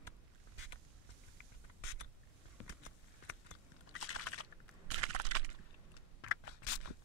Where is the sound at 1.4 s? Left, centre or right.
Left.